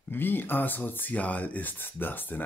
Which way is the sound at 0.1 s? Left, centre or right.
Left.